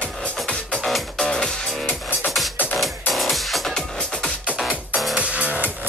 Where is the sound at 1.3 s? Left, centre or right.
Centre.